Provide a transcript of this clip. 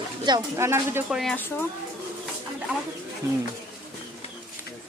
যাও, রান্নার ভিডিও করে নিয়ে আসো। আমাকে। হুম।